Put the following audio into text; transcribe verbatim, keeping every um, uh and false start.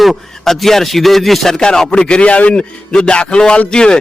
અત્યારે સીધે સીધી સરકાર આપણી ઘરે આવીને જો દાખલો આલતી હોય.